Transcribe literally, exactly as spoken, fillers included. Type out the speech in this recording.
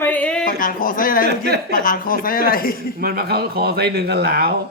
ไปเอง ประกาศคอไซส์อะไรเมื่อกี้ประกาศคอไซส์อะไร มันมาเข้าคอไซส์หนึ่งกันแล้ว